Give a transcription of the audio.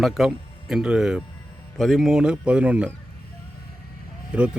வணக்கம். இன்று 13/11 20.